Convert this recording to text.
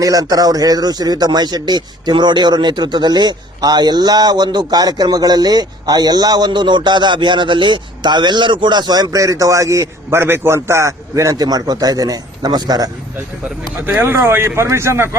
ಅನಿಲ್ ಅಂತರ ಅವರು ಹೇಳಿದರು. ಶ್ರೀಯುತ ಮಹೇಶ್ ಶೆಟ್ಟಿ ತಿಮರೋಡಿ ಅವರ ನೇತೃತ್ವದಲ್ಲಿ ಆ ಎಲ್ಲಾ ಒಂದು ಕಾರ್ಯಕ್ರಮಗಳಲ್ಲಿ, ಆ ಎಲ್ಲಾ ಒಂದು ನೋಟಾದ ಅಭಿಯಾನದಲ್ಲಿ ತಾವೆಲ್ಲರೂ ಕೂಡ ಸ್ವಯಂ ಪ್ರೇರಿತವಾಗಿ ಬರಬೇಕು ಅಂತ ವಿನಂತಿ ಮಾಡ್ಕೊತಾ ಇದ್ದೇನೆ. ನಮಸ್ಕಾರ. ಮತ್ತೆ ಎಲ್ಲರೂ ಈ ಪರ್ಮಿಷನ್.